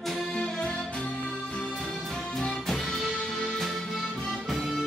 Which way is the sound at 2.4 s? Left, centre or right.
Centre.